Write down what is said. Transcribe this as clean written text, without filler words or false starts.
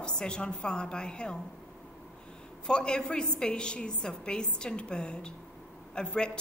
Set on fire by hell. For every species of beast and bird, of reptile.